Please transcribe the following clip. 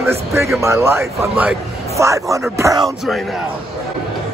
This big in my life. I'm like 500 pounds right now.